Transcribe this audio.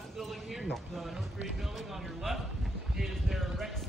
Building here, No. The North Green building on your left is their Rex.